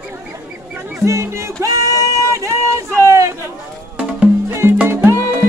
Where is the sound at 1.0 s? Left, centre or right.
Right.